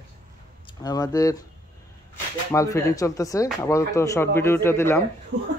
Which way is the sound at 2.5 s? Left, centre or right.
Centre.